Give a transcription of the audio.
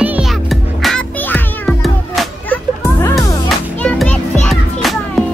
आप भी आए यहाँ पे देखो। यहाँ पे अच्छी अच्छी गाय।